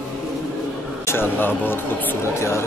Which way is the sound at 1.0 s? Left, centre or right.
Left.